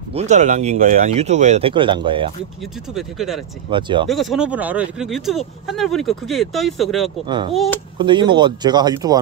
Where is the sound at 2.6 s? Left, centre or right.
Centre.